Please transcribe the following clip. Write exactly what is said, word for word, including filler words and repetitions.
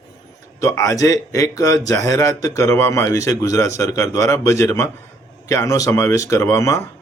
તો આજે એક જાહેરાત કરવામાં આવી છે ગુજરાત સરકાર દ્વારા બજેટમાં કે આનો સમાવેશ કરવામાં.